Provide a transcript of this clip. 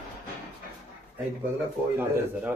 Night பகலாக கோயில். Sir.